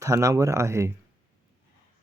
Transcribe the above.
स्थानावर आहे.